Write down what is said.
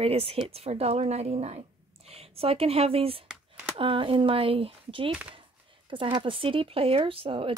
Greatest Hits for $1.99. So I can have these in my Jeep because I have a CD player, so it